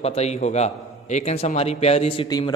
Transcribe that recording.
पता ही होगा। एक हमारी प्यारी सी टीम।